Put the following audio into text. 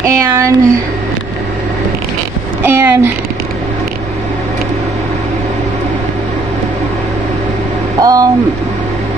And